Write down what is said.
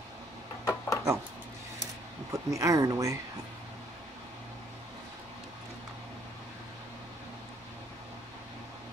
Oh, I'm putting the iron away.